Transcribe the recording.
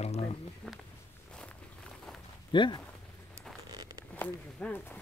I don't know. Yeah. There's a vent.